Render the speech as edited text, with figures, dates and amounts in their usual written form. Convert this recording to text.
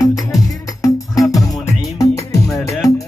خاطر منعم وملاك.